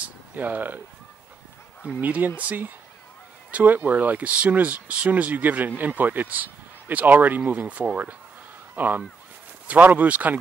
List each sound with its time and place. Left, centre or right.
0.4 s speech: right
2.0 s speech: right